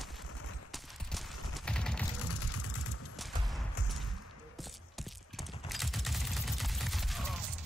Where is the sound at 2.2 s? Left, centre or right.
Left.